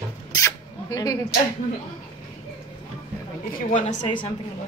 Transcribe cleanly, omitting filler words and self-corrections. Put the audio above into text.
If you want to say something about